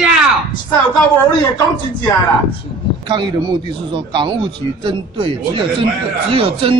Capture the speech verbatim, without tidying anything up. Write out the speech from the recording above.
实在有够无理的，讲真正啦。抗议的目的是说，港务局针对只有针对只有针。